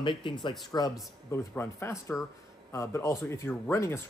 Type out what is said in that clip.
Make things like Scrubzz both run faster, but also if you're running a